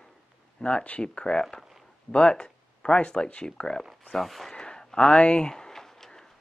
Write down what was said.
Not cheap crap, but priced like cheap crap. So I